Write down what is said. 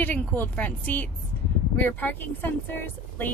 Heated and cooled front seats, rear parking sensors, lane